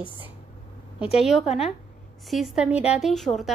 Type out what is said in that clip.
Mucayyoo kana siistamiidhaatiin shoorxaa.